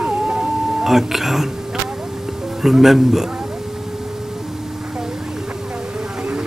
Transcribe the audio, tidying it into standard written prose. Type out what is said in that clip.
I can't remember.